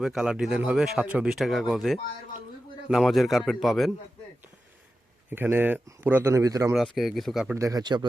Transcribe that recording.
Colour design হবে। 720 টাকা গজে নামাজের কার্পেট পাবেন। এখানে পুরাতনের ভিতরে আমরা আজকে কিছু কার্পেট দেখাচ্ছি আপনাদের।